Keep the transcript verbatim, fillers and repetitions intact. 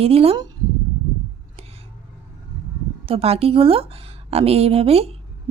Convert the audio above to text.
দিলাম। তো বাকিগুলো আমি এইভাবেই।